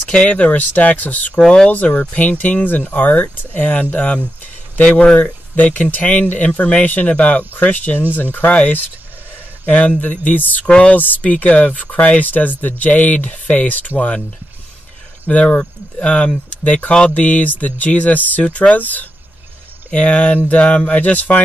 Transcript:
Cave, there were stacks of scrolls, there were paintings and art, and they contained information about Christians and Christ. And these scrolls speak of Christ as the jade-faced one. They called these the Jesus Sutras, and I just find